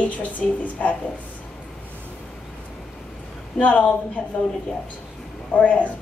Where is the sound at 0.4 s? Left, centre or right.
Centre.